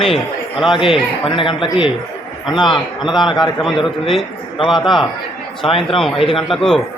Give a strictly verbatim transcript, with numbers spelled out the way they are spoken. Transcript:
అలాగే పన్నెండు గంటలకి అన్న అన్నదాన కార్యక్రమం జరుగుతుంది. తర్వాత సాయంత్రం ఐదు గంటలకు.